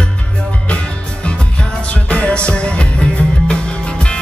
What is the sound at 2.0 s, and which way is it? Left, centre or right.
Music, left.